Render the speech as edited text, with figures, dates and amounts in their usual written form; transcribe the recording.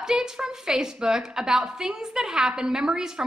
Updates from Facebook about things that happened, memories from